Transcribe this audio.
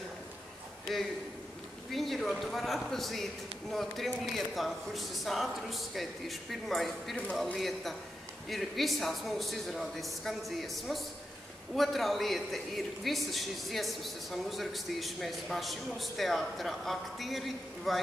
Piņģerotu var atpazīt no trim lietām, kuras es ātri uzskaitīšu. Pirmā lieta ir visās mūsu izrādēs skan dziesmas. Otrā lieta ir visas šīs dziesmas esam uzrakstījuši mēs paši, mūsu teātra aktieri vai